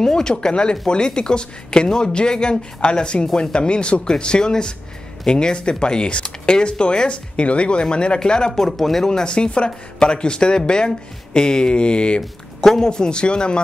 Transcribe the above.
Muchos canales políticos que no llegan a las 50,000 suscripciones en este país. Esto es, y lo digo de manera clara por poner una cifra para que ustedes vean cómo funciona más.